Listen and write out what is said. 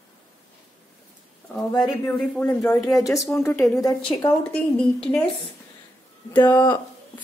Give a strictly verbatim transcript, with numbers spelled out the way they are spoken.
Uh, very beautiful embroidery. I just want to tell you that check out the neatness, the